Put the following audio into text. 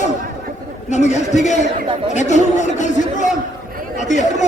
ನಮಗೆ ಎಷ್ಟಿಗೆ ರೆಕಮೆಂಡ್ ಮಾಡಿ ಕಳಿಸಿದ್ರು. ಅದು ಎರಡು.